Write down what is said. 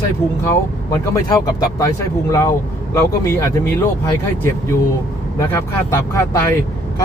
ส้พุงเขามันก็ไม่เท่ากับตับไตไส้พุงเรา เราก็มีอาจจะมีโรคภัยไข้เจ็บอยู่นะครับ ค่าตับค่าไตค่า